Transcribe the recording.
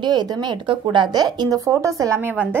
Video எதுவுமே எடுக்கக்கூடாது. இந்த ஃபோட்டோஸ் எல்லாமே வந்து